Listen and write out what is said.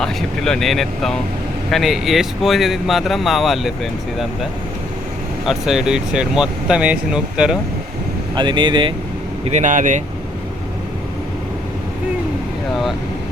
మా షిఫ్ట్లో నేను ఎత్తాం, కానీ వేసిపోయేది మాత్రం మా వాళ్ళే ఫ్రెండ్స్. ఇదంతా అటు సైడ్ ఇటు సైడ్ మొత్తం వేసి నూకుతారు. అది నీదే, ఇది నాదే.